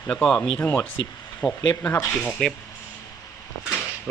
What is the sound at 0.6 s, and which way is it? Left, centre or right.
Speech, left.